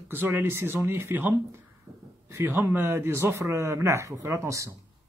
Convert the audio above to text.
ركزوا على les saisonniers، فيهم des offres ملاح، faut faire attention.